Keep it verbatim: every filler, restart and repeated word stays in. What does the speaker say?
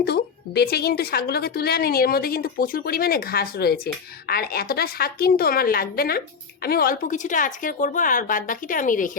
কিন্তু বেছে কিন্তু শাকগুলোকে তুলে আনিনি, এর মধ্যে কিন্তু প্রচুর পরিমাণে ঘাস রয়েছে। আর এতটা শাক কিন্তু আমার লাগবে না, আমি অল্প কিছুটা আজকের করব আর বাদ বাকিটা আমি রেখে।